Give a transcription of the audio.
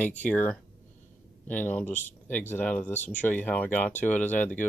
Make here, and I'll just exit out of this and show you how I got to it, is I had to go